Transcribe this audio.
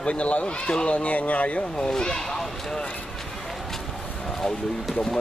វិញឥឡូវខ្ជិលញ៉ែញ៉ៃឲ្យលុយដុំ។